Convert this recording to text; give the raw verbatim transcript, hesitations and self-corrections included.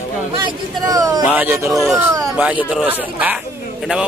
Maju terus. Maju terus, maju terus. Hah? Kenapa?